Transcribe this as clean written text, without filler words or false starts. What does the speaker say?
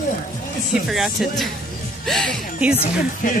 He forgot to... He's